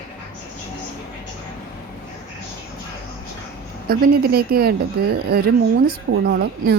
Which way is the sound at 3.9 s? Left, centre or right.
Right.